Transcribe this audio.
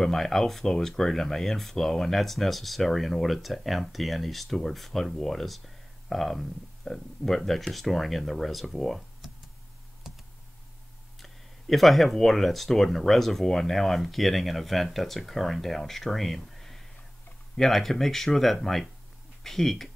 Where my outflow is greater than my inflow, and that's necessary in order to empty any stored floodwaters that you're storing in the reservoir. If I have water that's stored in the reservoir, now I'm getting an event that's occurring downstream. Again, I can make sure that my peak